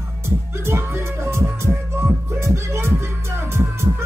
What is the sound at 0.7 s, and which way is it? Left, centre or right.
Music, right.